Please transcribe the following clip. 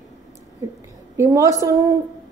Rimosun.